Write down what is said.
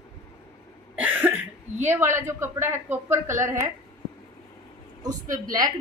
ये वाला जो कपड़ा है कॉपर कलर है, उस पे ब्लैक।